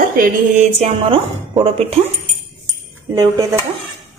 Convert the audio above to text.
Ready ହେଇଯାଇଛି ଆମର ପୋଡ଼ପିଠା। ଲେଉଟେଇ ଦେବା।